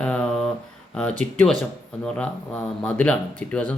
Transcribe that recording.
ചുറ്റുവശം എന്ന് പറഞ്ഞാൽ മതിലാണ്. ചുറ്റുവശം.